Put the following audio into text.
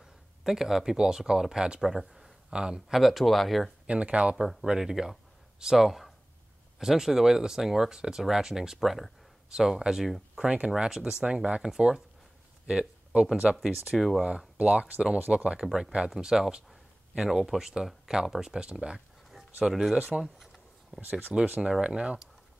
I think people also call it a pad spreader. Have that tool out here in the caliper, ready to go. So essentially the way that this thing works, it's a ratcheting spreader. So as you crank and ratchet this thing back and forth, it opens up these two blocks that almost look like a brake pad themselves, and it will push the caliper's piston back. So to do this one, you can see it's loose in there right now.